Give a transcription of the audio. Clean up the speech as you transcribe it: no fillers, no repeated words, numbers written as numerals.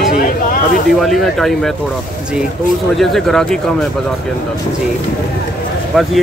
जी। अभी दिवाली में टाइम है थोड़ा जी, तो उस वजह से ग्राहकी कम है बाजार के अंदर। जी। बस ये।